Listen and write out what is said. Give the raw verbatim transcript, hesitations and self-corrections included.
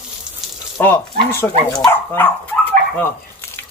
Ó, isso aqui, ó. Tá? Ó.